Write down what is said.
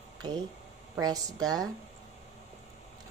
Okay, press the